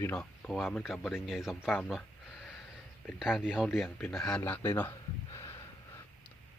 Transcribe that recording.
พี่น้องเพราะว่ามันก็บ่ได้ใหญ่ส่ำฟาร์มเนาะ เป็นทางที่เราเลี้ยงเป็นอาหารหลักเลยเนาะ